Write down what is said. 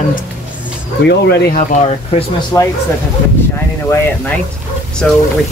And we already have our Christmas lights that have been shining away at night. So with